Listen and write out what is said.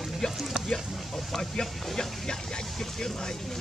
យ៉ាយ៉ាអបយ៉ាយ៉ាយ៉ាយ៉ាជិបជើងហើយ។